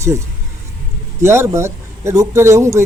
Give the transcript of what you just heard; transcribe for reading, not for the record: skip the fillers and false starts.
છે જ. ત્યારબાદ એ ડૉક્ટરે એવું કહી.